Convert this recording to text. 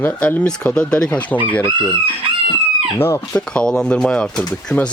Elimiz kadar delik açmamız gerekiyormuş. Ne yaptık? Havalandırmayı artırdık. Kümes.